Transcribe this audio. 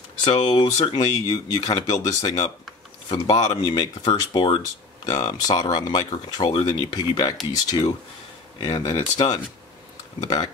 So certainly you kind of build this thing up from the bottom, you make the first boards, solder on the microcontroller, then you piggyback these two, and then it's done. On the back